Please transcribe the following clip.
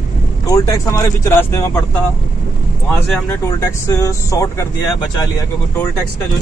toll tax हमारे बीच रास्ते में पड़ता, वहाँ से हमने toll tax short कर दिया है, बचा लिया, क्योंकि टोल टैक्स का जो